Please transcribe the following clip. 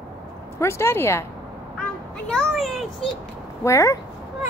Where's Daddy at? I know you're sheep. Where?